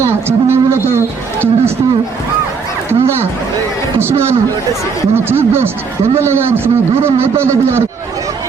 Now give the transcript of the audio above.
చిరునవ్వులతో చిందిస్తూ క్రీడా పుష్పాలు మన chief guest MLA గారు శ్రీ గూడెం మహిపాల్ రెడ్డి గారు.